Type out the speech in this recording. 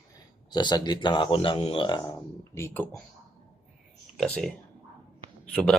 Sasaglit lang ako ng liko. Kasi sobrang